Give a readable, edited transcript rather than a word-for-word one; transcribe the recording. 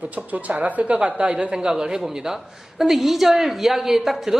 무척 좋지 않았을 것 같다 이런 생각을 해봅니다. 그런데 2절 이야기에 딱 들어.